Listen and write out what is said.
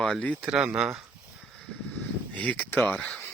Літра на гектар.